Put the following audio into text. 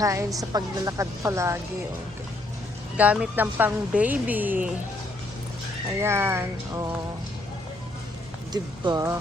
Kain sa paglalakad palagi, oh. Gamit ng pang baby. Ayan, oh. Diba?